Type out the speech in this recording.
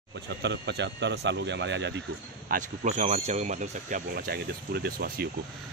75 साल हो गए हमारे आज़ादी को। आज के उपलक्ष्य में हमारे चैनल के माध्यम से क्या बोलना चाहेंगे पूरे देशवासियों को?